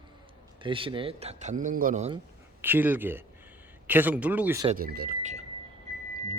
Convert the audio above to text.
대신에 닫는 거는 길게 계속 누르고 있어야 된다. 이렇게.